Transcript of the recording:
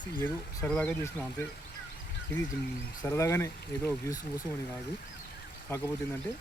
ఏదో సరదాగా చేసిన అంతే. ఇది సరదాగానే, ఏదో వ్యూస్ కోసం అని కాదు. కాకపోతే ఏంటంటే.